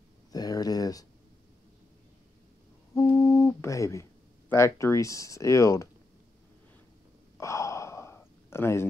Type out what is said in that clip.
There it is. Ooh, baby. Factory sealed. Oh, amazing.